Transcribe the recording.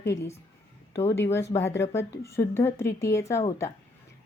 केलीस. तो दिवस भाद्रपद शुद्ध तृतीयेचा होता.